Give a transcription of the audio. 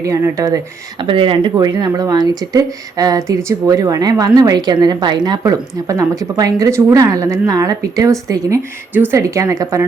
ആണ് കേട്ടോ അത്. അപ്പോൾ ഇത് 2 കോഴീനെ നമ്മൾ വാങ്ങിച്ചിട്ട് തിരിച്ച് പോരുവാണേ. വന്ന വഴിക്ക് അന്നേരം പൈനാപ്പിളും. അപ്പം നമുക്കിപ്പോൾ ഭയങ്കര ചൂടാണല്ലോ, അന്നേരം നാളെ പിറ്റേ ദിവസത്തേക്കിന് ജ്യൂസ് അടിക്കാന്നൊക്കെ പറഞ്ഞു.